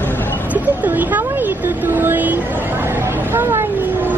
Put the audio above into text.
Si Tutoy, how are you, Tutoy? How are you?